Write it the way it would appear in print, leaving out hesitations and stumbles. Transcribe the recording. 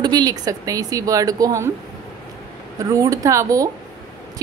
भी लिख सकते हैं इसी वर्ड को हम, रूड था वो।